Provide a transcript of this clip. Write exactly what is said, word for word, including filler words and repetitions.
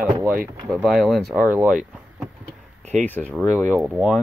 Not light, but violins are light. Case is really old. One.